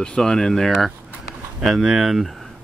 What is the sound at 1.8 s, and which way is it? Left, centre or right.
Speech, centre.